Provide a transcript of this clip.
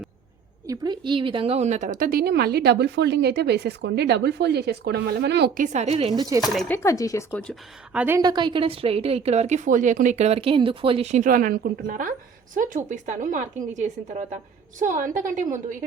ఇప్పుడు ఈ విధంగా ఉన్న తర్వాత దీన్ని మళ్ళీ డబుల్ ఫోల్డింగ్ అయితే వేసేసుకోండి. డబుల్ ఫోల్డ్ చేసేసుకోవడం వల్ల మనం ఒకేసారి రెండు చేతులు అయితే కట్ చేసేసుకోవచ్చు. అదేంటక్క ఇక్కడ స్ట్రైట్గా ఇక్కడ వరకు ఫోల్డ్ చేయకుండా ఇక్కడ వరకు ఎందుకు ఫోల్డ్ చేసిండ్రు అని అనుకుంటున్నారా? సో చూపిస్తాను మార్కింగ్ చేసిన తర్వాత. సో అంతకంటే ముందు ఇక్కడ